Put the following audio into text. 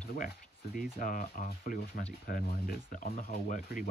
To the weft. So these are our fully automatic pirn winders that on the whole work really